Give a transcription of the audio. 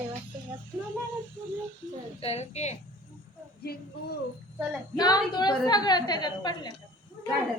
चल की. तांदूळ सगळं त्याच्यात पडले.